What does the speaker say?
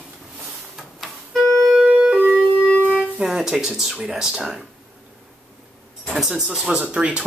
Yeah, it takes its sweet ass time. And since this was a 320